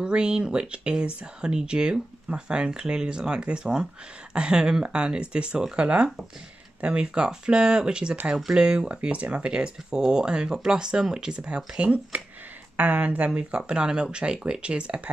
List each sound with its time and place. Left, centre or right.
0.0 s speech: centre